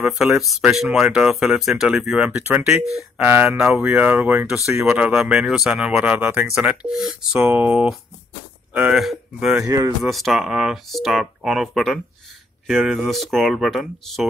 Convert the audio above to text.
A Philips patient monitor, Philips IntelliVue MP20, and now we are going to see what are the menus and what are the things in it. So here is the start on off button. Here is the scroll button. So